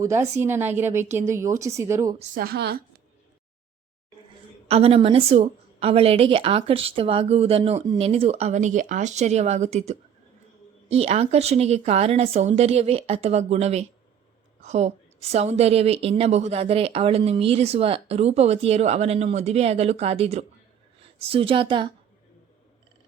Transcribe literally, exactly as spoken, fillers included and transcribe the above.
ಉದಾಸೀನನಾಗಿರಬೇಕೆಂದು ಯೋಚಿಸಿದರೂ ಸಹ ಅವನ ಮನಸ್ಸು ಅವಳೆಡೆಗೆ ಆಕರ್ಷಿತವಾಗುವುದನ್ನು ನೆನೆದು ಅವನಿಗೆ ಆಶ್ಚರ್ಯವಾಗುತ್ತಿತ್ತು. ಈ ಆಕರ್ಷಣೆಗೆ ಕಾರಣ ಸೌಂದರ್ಯವೇ ಅಥವಾ ಗುಣವೇ? ಹೋ, ಸೌಂದರ್ಯವೇ ಎನ್ನಬಹುದಾದರೆ ಅವಳನ್ನು ಮೀರಿಸುವ ರೂಪವತಿಯರು ಅವನನ್ನು ಮದುವೆಯಾಗಲು ಕಾದಿದ್ರು. ಸುಜಾತ.